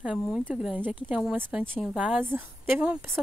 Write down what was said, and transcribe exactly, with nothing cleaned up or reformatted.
É muito grande. Aqui tem algumas plantinhas em vaso. Teve uma pessoa